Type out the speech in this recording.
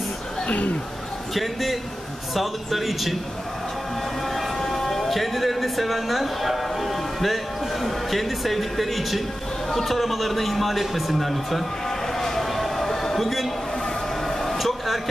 Kendi sağlıkları için, kendilerini sevenler ve kendi sevdikleri için bu taramalarını ihmal etmesinler lütfen. Bugün çok erken.